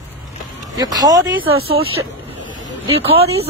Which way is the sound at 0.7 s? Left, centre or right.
Centre.